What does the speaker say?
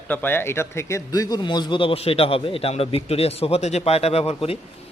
পায়া, এটা থেকে দুই গুণ মজবুত অবশ্যই এটা হবে। এটা আমরা ভিক্টোরিয়া সোফাতে যে পায়াটা ব্যবহার করি।